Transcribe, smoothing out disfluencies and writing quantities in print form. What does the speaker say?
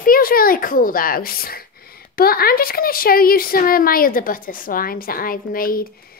Feels really cool though. But I'm just going to show you some of my other butter slimes that I've made.